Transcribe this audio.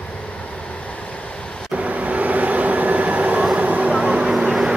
(no speech)